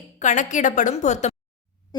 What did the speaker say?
கணக்கிடப்படும் பொருத்தம்.